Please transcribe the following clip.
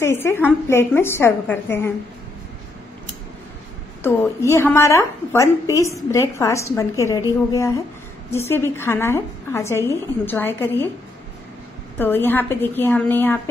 इसे हम प्लेट में सर्व करते हैं। तो ये हमारा one piece breakfast बनके रेडी हो गया है। जिसे भी खाना है आ जाइए, एंजॉय करिए। तो यहाँ पे देखिए हमने यहाँ पे।